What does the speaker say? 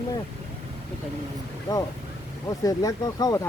ก็พอเสร็จแล้วก็เข้า